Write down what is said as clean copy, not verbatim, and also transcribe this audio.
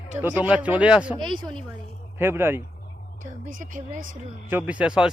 তো তোমরা চলে আসো। এই শনিবারে। ফেব্রুয়ারি। 24শে ফেব্রুয়ারি শুরু হবে। 24শে।